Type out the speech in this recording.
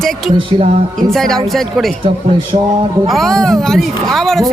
একটু শিলা inside outside করে। Stop করে শট। ও আরিফ আবারও।